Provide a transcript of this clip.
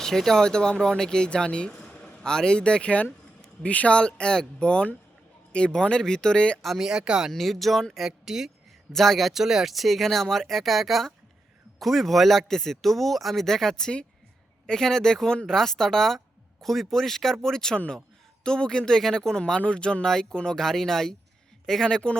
সেটা হয়তো আমরা অনেকেই জানি। আর এই দেখেন বিশাল এক বন, এই বনের ভিতরে আমি একা নির্জন একটি জায়গায় চলে আসছি। এখানে আমার একা একা খুবই ভয় লাগতেছে, তবু আমি দেখাচ্ছি। এখানে দেখুন রাস্তাটা খুবই পরিষ্কার পরিচ্ছন্ন, তবু কিন্তু এখানে কোনো মানুষজন নাই, কোনো গাড়ি নাই, এখানে কোনো।